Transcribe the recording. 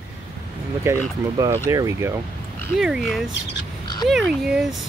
Look at him from above. There we go. There he is. There he is.